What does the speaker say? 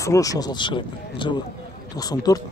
Срочно сатыш керек. Жылы 94.